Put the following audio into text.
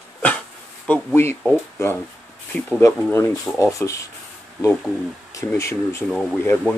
But we, people that were running for office, local commissioners and all, we had one